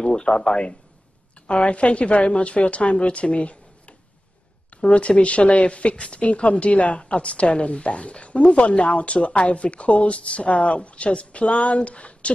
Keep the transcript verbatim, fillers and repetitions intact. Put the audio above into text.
People will start buying. All right, thank you very much for your time, Rotimi. Rotimi Soleye, fixed income dealer at Sterling Bank. We move on now to Ivory Coast, uh, which has planned to